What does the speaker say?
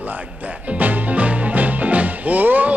Like that. Oh.